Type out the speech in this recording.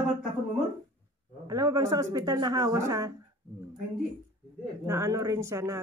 Tapon mo mon? Alam mo bang sa ospital nahawa siya? Ay, hindi. Na ano rin siya na.